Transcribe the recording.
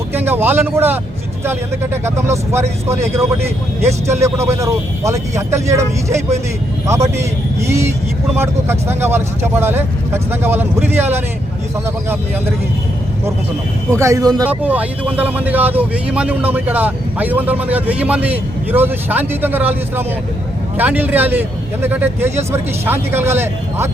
ముఖ్యంగా వాళ్ళను కూడా శిక్షించాలి. ఎందుకంటే గతంలో సుపారీ తీసుకొని ఎగిరొకటి ఏ శిక్షలు లేకుండా పోయినారు. వాళ్ళకి హత్యలు చేయడం ఈజీ అయిపోయింది. కాబట్టి ఇప్పుడు మటుకు ఖచ్చితంగా వాళ్ళకి శిక్ష పడాలి, ఖచ్చితంగా వాళ్ళని ఉరి తీయాలని ఈ సందర్భంగా మీ అందరికీ కోరుకుంటున్నాం. ఒక 500 దాదాపు 500 మంది కాదు 1000 మంది ఉన్నాము ఇక్కడ. 500 మంది కాదు 1000 మంది ఈరోజు శాంతియుతంగా ర్యాలీ తీస్తున్నాము, క్యాండిల్ ర్యాలీ. ఎందుకంటే తేజేశ్వరికి శాంతి కలగాలి.